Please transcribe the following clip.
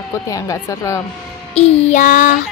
Takut ya, nggak serem? Iya.